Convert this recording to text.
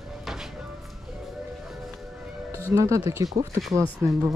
Тут иногда такие кофты классные бывают.